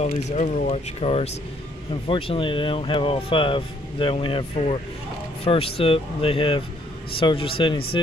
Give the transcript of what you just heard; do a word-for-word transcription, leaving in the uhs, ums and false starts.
All these Overwatch cards. Unfortunately, they don't have all five. They only have four. First up, they have Soldier seventy-six.